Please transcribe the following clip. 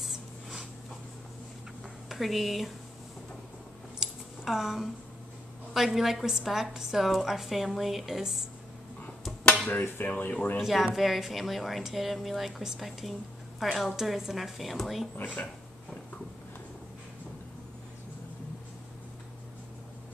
Pretty, like we like respect, so our family is very family oriented. Yeah, very family oriented, and we like respecting our elders and our family. Okay. Cool.